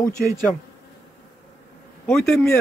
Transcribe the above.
Uite aici. Uite miere.